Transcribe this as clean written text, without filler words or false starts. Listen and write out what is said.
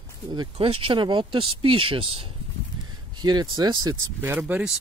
The question about the species. Here it says it's Berberis